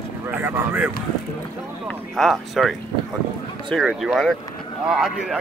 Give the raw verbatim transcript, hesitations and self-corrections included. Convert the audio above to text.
I got my rib. Ah, sorry. Cigarette, do you want it? Uh, I get it.